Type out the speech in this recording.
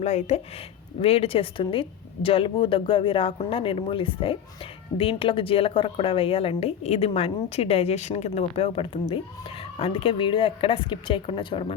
అయితే వేడి చేస్తుంది, జలుబు దగ్గు అవి రాకుండా నిర్మూలిస్తాయి. దీంట్లోకి జీలకర్ర కూడా వేయాలండి. ఇది మంచి డైజెషన్ కింద ఉపయోగపడుతుంది. అందుకే వీడియో ఎక్కడా స్కిప్ చేయకుండా చూడమని.